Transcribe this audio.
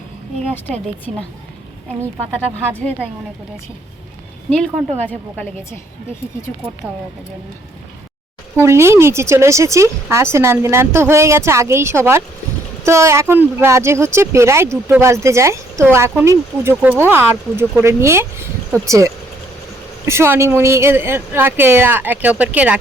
এই গাছটায় দেখছি না আমি, পাতাটা ভাঁজ হয়ে তাই মনে করেছি। নীলকণ্ঠ গাছে পোকা লেগেছে, দেখি কিছু করতে হবে ওকে জন্য। ফুল নিয়ে নিচে চলে এসেছি, আর স্নান দিনান তো হয়ে গেছে আগেই সবার। তো এখন বাজে হচ্ছে প্রায় 2টো বাজতে যায়, তো এখনই পুজো করব। আর পুজো করে নিয়ে হচ্ছে সোয়ানিমণি রাখে একে অপরকে।